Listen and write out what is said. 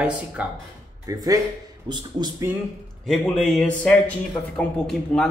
Esse cabo, perfeito? Os pins, regulei eles certinho para ficar um pouquinho para um lado,